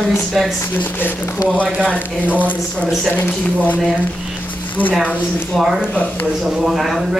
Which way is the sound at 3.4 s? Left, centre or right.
Left.